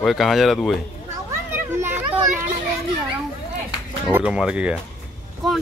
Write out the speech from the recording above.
ओए कहाँ जा रहा तू? मैं तो नैना देवी जा रहा हूँ। और को मार के गया? कौन?